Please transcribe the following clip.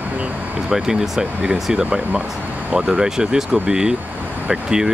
It's biting this side. You can see the bite marks or the rashes. This could be bacteria.